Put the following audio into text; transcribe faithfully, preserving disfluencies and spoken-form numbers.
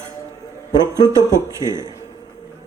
প্রকৃতপক্ষে।